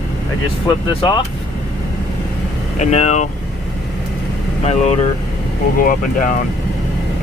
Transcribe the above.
I just flip this off, and now my loader will go up and down.